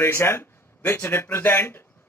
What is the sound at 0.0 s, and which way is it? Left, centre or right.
A man's voice, left.